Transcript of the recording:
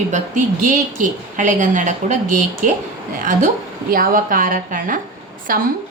ವಿಭಕ್ತಿ ಗೇಕೆ, ಹಳೆಗನ್ನಡ ಕೂಡ ಗೇಕೆ. ಅದು ಯಾವ ಕಾರಕಣ? ಸಂ.